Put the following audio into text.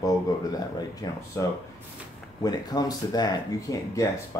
BOGO to that right channel. So when it comes to that, you can't guess by